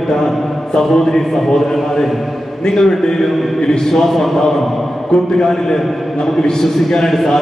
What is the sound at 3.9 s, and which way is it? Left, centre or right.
Speech, centre.